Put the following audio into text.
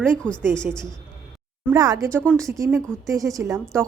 খুঁজতে এসেছি। আমরা আগে যখন সিকিমে ঘুরতে এসেছিলাম তখন।